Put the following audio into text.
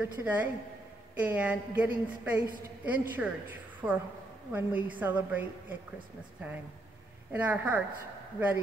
Today and getting spaced in church for when we celebrate at Christmas time. And our hearts ready.